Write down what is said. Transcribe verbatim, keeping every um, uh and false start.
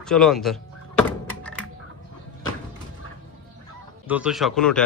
चलो अंदर। दोस्तों शाकू।